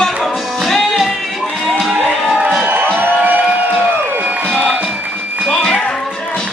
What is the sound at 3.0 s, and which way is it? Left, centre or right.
Music, right.